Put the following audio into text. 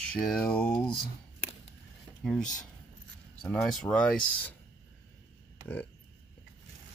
Shells. Here's some nice rice that